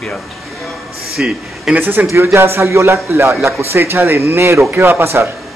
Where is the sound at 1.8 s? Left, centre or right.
Right.